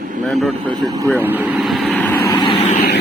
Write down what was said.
Main road face ఎక్కువే ఉంది.